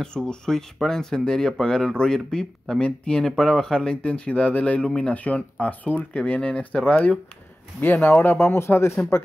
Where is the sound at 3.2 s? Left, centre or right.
Centre; by 6.9 s left.